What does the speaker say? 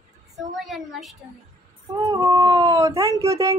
Shubho Janmashtami. O, thank you, thank.